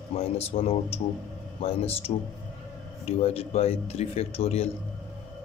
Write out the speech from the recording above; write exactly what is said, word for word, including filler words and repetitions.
Minus one over two minus two divided by three factorial.